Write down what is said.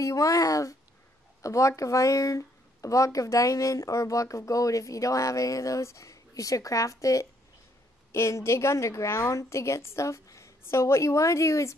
You want to have a block of iron, a block of diamond, or a block of gold. If you don't have any of those, you should craft it and dig underground to get stuff. So what you want to do is